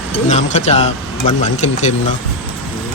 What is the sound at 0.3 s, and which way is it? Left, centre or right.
Speech, centre.